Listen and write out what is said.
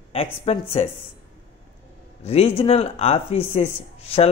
Expenses. Regional offices shall